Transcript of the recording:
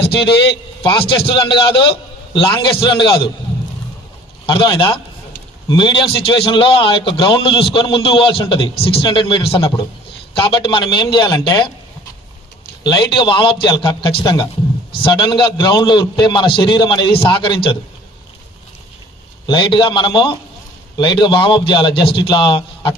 ఇది fastest run కాదు, longest run కాదు, అర్థమైందా? మీడియం సిచ్యువేషన్లో ఆ యొక్క గ్రౌండ్ చూసుకొని ముందుకు పోవాల్సి ఉంటుంది 600 మీటర్స్ అన్నప్పుడు. కాబట్టి మనం ఏం చేయాలంటే లైట్గా వార్మప్ చేయాలి ఖచ్చితంగా. సడన్గా గ్రౌండ్లో ఉరికితే మన శరీరం అనేది సహకరించదు. లైట్గా మనము వార్మప్ చేయాలి. జస్ట్ ఇట్లా.